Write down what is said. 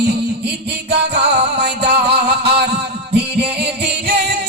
ঈদগাহ ময়দান ধীরে ধীরে।